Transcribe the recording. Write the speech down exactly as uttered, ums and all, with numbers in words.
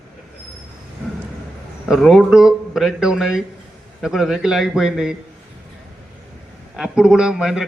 Road break down అయ్యి లేకపోతే vehicle ఆగిపోయింది, అప్పుడు కూడా మహేంద్ర.